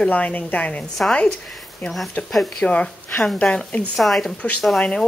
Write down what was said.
Lining down inside. You'll have to poke your hand down inside and push the lining.